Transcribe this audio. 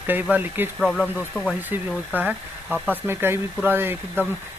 कई बार leakage problem दोस्तों वहीं से भी होता है, आपस में कहीं भी पूरा एकदम।